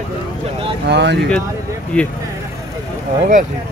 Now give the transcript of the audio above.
हाँ जी। ठीक है, ये। हो वैसे।